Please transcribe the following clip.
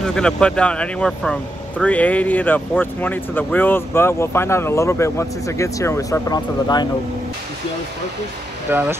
Just gonna put down anywhere from 380 to 420 to the wheels, but we'll find out in a little bit once Cesar gets here and we start it onto the dyno. You see how this sparkles? Yeah, that's